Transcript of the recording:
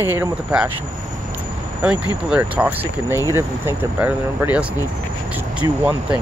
I hate them with a passion. I think people that are toxic and negative and think they're better than everybody else need to do one thing.